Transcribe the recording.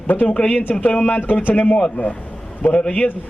Бути українцем в той момент, коли це не модно. Бо героїзм.